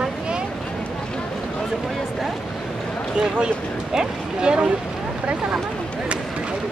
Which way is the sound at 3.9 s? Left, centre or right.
Right.